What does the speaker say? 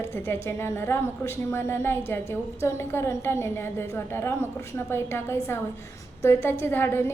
त्याचे ज्ञान. रामकृष्णी मन नाही ज्याचे, उपजोनी करंटा नेणे अद्वैत वाटा. रामकृष्ण पैठा कैसा होय, तोयताची झाडणी.